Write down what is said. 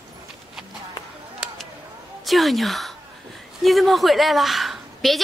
静静，你怎么回来了？别叫。